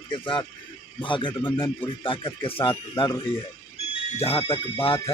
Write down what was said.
के साथ महागठबंधन पूरी ताकत के साथ लड़ रही है। जहां तक बात है।